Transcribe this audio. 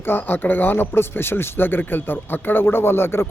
అక్కడ కానప్పుడు స్పెషలిస్ట్ దగ్గరికి వెళ్తారు. అక్కడ కూడా వాళ్ళ దగ్గర.